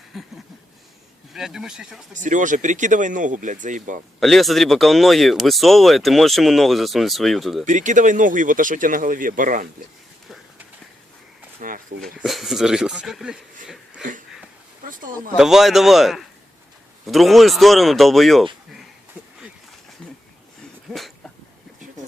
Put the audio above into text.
Блядь, думаешь, еще раз так? Сережа, перекидывай ногу, блядь, заебал. Олег, смотри, пока он ноги высовывает, ты можешь ему ногу засунуть свою туда. Перекидывай ногу его, то что у тебя на голове, баран, блядь. Ах, лох. Зарылся. Просто ломай. Давай, давай. В другую сторону, долбоеб.